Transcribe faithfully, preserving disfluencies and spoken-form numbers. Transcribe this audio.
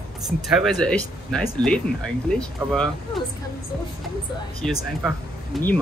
Das sind teilweise echt nice Läden eigentlich, aber Oh, das kann so schön sein. Hier ist einfach niemand.